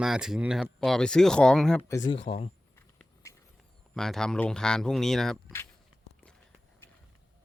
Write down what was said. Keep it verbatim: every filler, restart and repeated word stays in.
มาถึงนะครับก็ไปซื้อของนะครับ ไปซื้อของ มาทำโรงทานพรุ่งนี้นะครับ